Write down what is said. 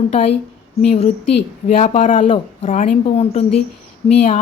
ఉంటాయి. మీ వృత్తి వ్యాపారాల్లో రాణింపు ఉంటుంది. మీ.